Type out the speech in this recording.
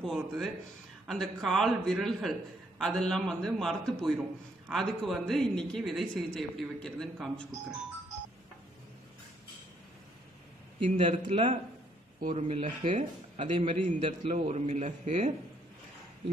போகிறது, அந்த கால் விரல்கள் அதெல்லாம் வந்து மரத்து போயிடும். அதுக்கு வந்து இன்னைக்கு விதை சிகிச்சை எப்படி வைக்கிறதுன்னு காமிச்சு கொடுக்குறேன். இந்த இடத்துல ஒரு மிளகு, அதே மாதிரி இந்த இடத்துல ஒரு மிளகு.